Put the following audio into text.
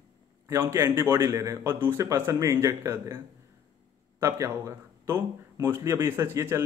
या उनकी एंटीबॉडी ले रहे हैं और दूसरे पर्सन में इंजेक्ट कर दें, तब क्या होगा? तो मोस्टली अभी रिसर्च ये चल